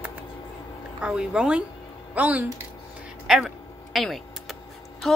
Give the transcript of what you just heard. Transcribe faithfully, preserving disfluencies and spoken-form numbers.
Are we rolling? Rolling. Every, anyway.